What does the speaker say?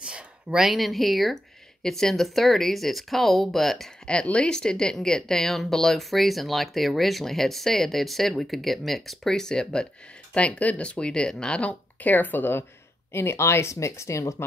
Raining here. It's in the 30s. It's cold, but at least it didn't get down below freezing like they originally had said. They had said we could get mixed precip, but thank goodness we didn't. I don't care for any ice mixed in with my